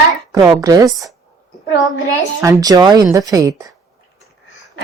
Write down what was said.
Progress progress and joy in the faith.